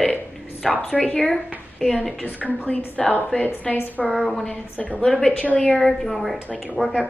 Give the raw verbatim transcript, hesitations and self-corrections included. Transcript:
It stops right here and it just completes the outfit. It's nice for when it's like a little bit chillier, if you wanna wear it to like your workout.